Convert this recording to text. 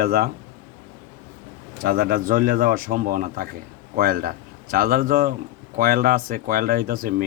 চার্জারটা জ্বলে যাওয়ার সম্ভাবনা থাকে। কয়েলটা চার্জার যে কয়েলটা আছে, কয়েলটা হইতেছে।